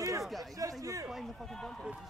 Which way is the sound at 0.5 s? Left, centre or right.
Right.